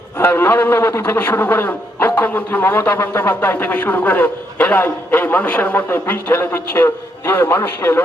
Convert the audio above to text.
নরেন্দ্র মোদী থেকে শুরু করে মুখ্যমন্ত্রী মমতা বন্দ্যোপাধ্যায় থেকে শুরু করে এরাই এই মানুষের মধ্যে বিষ ঢেলে দিচ্ছে, দিয়ে মানুষকে।